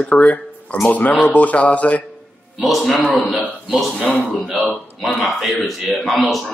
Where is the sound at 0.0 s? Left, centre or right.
Centre.